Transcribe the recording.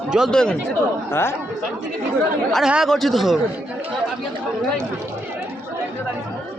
জল তো এখানে। হ্যাঁ, আরে হ্যাঁ করছি তো।